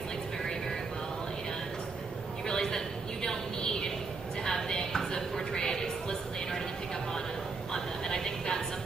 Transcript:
Very, very well, and you realize that you don't need to have things portrayed explicitly in order to pick up on them. And I think that's something.